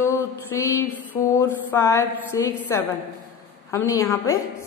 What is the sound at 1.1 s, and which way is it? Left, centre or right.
A woman's voice, centre.